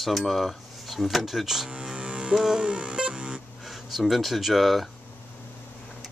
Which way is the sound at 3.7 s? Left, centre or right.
Centre.